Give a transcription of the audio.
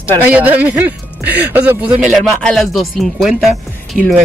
Ah, yo también. O sea, puse mi alarma a las 2:50 y luego.